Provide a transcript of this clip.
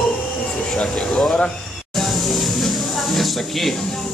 Vamos fechar aqui agora. Essa aqui.